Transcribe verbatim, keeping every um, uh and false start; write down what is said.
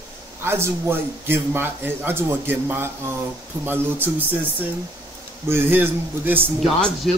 I just want to give my, I just want to get my, um, put my little two cents in. But here's, but this more. Godzilla.